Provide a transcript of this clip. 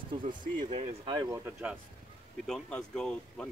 To the sea there is high water just. We don't must go 1